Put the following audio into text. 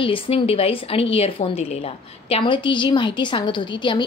Listening device आणि earphone दिलेला. त्यामुळे ती जी माहिती सांगत होती ती आम्ही.